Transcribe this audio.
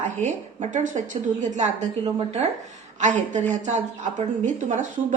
आहे. मटण स्वच्छ धुवून घेतलं, अर्धा किलो मटण आहे. तर ह्याचा आज मी तुम्हाला सूप.